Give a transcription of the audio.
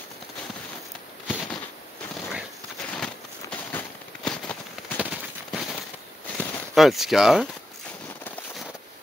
Un petit cœur.